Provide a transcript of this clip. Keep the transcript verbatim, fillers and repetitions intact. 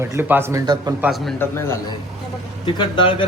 म्हटले पाच मिनिटात, पण पाच मिनिटात नाही झालंय. तिखट डाळ.